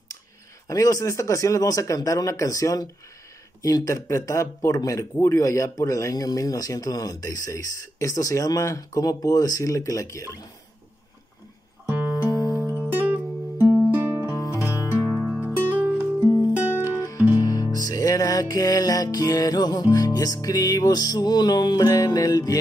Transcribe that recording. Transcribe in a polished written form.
Amigos, en esta ocasión les vamos a cantar una canción interpretada por Mercurio allá por el año 1996. Esto se llama ¿Cómo puedo decirle que la quiero? ¿Será que la quiero y escribo su nombre en el viento?